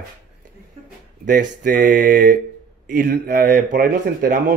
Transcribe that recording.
Y por ahí nos enteramos.